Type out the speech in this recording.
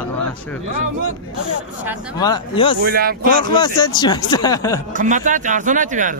Mana shu ho'kizimiz. Mana yo'q, qo'rqmasdan tushmaysan. Qimmat ayt, arzon aytib berdi.